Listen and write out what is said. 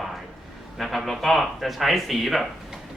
นะครับ แล้วก็จะใช้สีแบบ